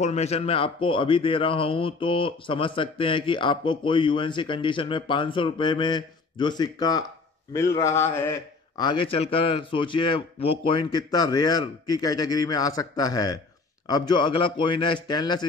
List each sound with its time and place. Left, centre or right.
0.0 s a man's voice: left